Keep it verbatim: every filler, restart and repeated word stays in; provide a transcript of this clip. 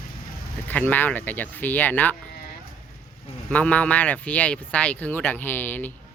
คันเมาแล้วก็อยากเฟียเนาะ เมาเมามาแล้วเฟียผู้ชายคืองูดังแฮนี่